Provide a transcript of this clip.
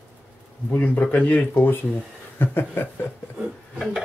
Будем браконьерить по осени.